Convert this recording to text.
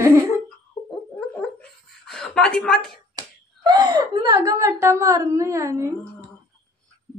മതി മതി. നഖം വെട്ടാൻ മറന്നു ഞാന്.